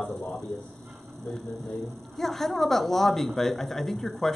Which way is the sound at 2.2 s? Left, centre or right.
Centre.